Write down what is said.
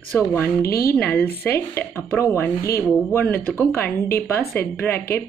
So only null set, அப்புறம் only ஒவ்வொன்றுத்துக்கும் கண்டிப்பாக செட் ப்ராக்கெட்.